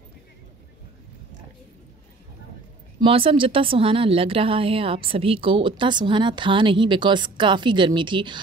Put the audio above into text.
मौसम जितना सुहाना लग रहा है आप सभी को, उतना सुहाना था नहीं, because काफ़ी गर्मी थी।